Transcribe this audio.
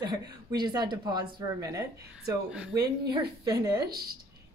We just had to pause for a minute. So when you're finished,